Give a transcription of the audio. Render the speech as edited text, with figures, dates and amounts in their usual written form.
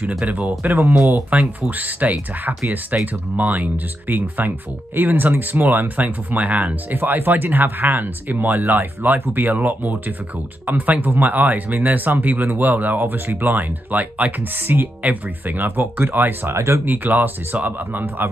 In a bit of a more thankful state, a happier state of mind, just being thankful. Even something small, I'm thankful for my hands. If I didn't have hands in my life, life would be a lot more difficult. I'm thankful for my eyes. I mean, there's some people in the world that are obviously blind. Like, I can see everything and I've got good eyesight. I don't need glasses, so I